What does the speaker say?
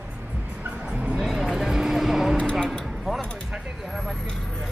ہن ہوئے 11:30 وج گئے۔